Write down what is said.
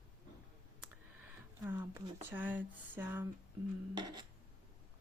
Получається.